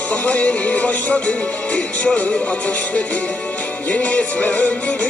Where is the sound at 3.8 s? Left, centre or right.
Left.